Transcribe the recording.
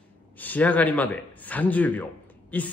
仕上がりまで30秒。